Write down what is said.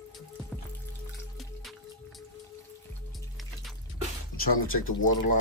I'm trying to take the waterline.